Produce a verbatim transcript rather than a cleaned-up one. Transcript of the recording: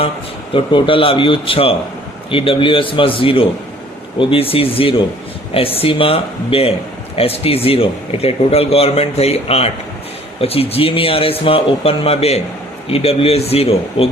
તો ટોટલ આવ્યું છ. ઈડબ્લ્યુએસમાં zero, OBC zero, એસસીમાં બે, એસટી ઝીરો, એટલે ટોટલ ગવર્મેન્ટ થઈ આઠ. પછી જીએમઈઆરએસમાં ઓપનમાં બે, EWS zero.